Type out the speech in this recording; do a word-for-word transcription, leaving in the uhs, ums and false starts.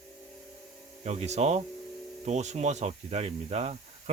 여기서 또 숨어서 기다립니다.